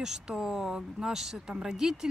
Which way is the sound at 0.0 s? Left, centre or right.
Centre.